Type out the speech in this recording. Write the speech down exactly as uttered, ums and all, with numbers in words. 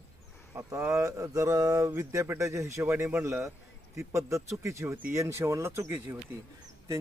आता जर विद्यापीठाच्या हिशोबाने म्हणलं, ती पद्धत चुकीची होती, एन सेवनला चुकीची होती.